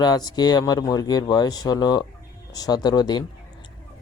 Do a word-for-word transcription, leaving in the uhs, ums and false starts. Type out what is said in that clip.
আজকে আমার মুরগির বয়স হলো সতেরো দিন।